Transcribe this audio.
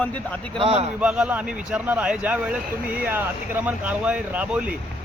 संबंधित अतिक्रमण विभागाला आम्ही विचारणार आहे, ज्या वेळेस तुम्ही ही अतिक्रमण कारवाई राबवली.